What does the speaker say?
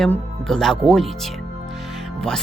Глаголите.